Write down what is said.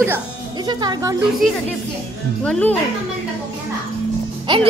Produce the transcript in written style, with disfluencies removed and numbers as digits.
This is our nganu si the lips. Nganu. And